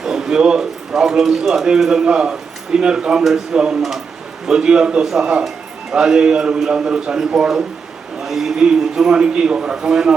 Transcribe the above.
Problems, అదేవిధంగా senior కామ్రేడ్స్గా ఉన్న బొజ్జి గారితో సహా రాజయ్య గారు వీళ్ళందరూ చనిపోవడం, ఇది ఉద్యమానికి ఒక రకమైన.